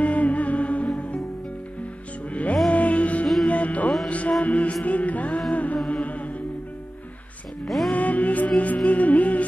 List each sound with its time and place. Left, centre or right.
0.0 s music: left
2.7 s music: left
5.5 s humming: left
5.9 s music: left
7.6 s music: centre
7.9 s music: left